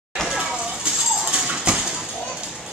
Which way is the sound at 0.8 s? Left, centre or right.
Centre.